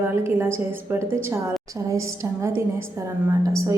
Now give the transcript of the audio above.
వాళ్ళకి ఇలా చేసి పెడితే చాలా చాలా ఇష్టంగా తినేస్తారనమాట. సో.